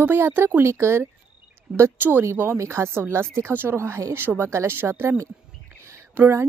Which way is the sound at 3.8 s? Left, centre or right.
Right.